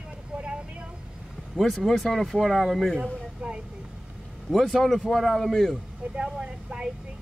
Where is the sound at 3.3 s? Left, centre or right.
Right.